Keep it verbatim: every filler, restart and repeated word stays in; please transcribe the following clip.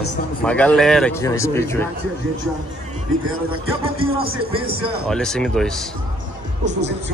Uma galera aqui na Speedway. Olha esse M dois.